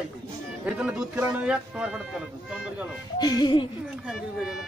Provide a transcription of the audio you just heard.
এই জন্য দুধ খেলানো এক তোমার হঠাৎ গেল দুধ কেমন করে গেল?